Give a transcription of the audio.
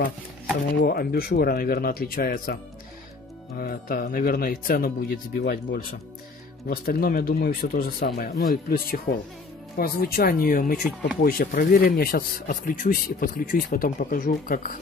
Самого амбушюра, наверное, отличается. Это, наверное, и цену будет сбивать больше. В остальном, я думаю, все то же самое. Ну и плюс чехол. По звучанию мы чуть попозже проверим. Я сейчас отключусь и подключусь, потом покажу, как